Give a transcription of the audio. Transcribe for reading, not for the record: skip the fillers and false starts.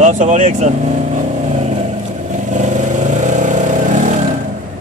Ah, ça va aller avec ça.